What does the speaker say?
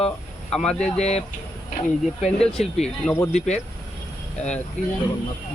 আমাদের যে এই যে প্যান্ডেল শিল্পী নবদ্বীপের কি?